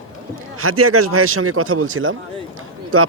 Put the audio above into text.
হাতি আকাশ ভাইয়ের সঙ্গে কথা বলছিলাম। তো।